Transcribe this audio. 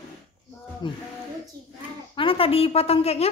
Nih. Mana tadi potong cake-nya?